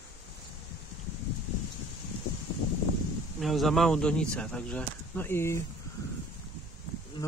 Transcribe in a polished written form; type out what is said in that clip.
Miał za małą donicę, także no i no.